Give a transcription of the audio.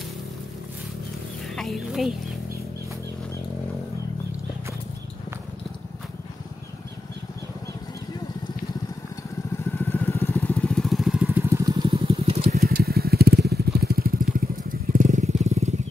Highway.